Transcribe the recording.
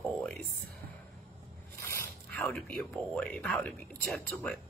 Boys. How to be a boy and how to be a gentleman.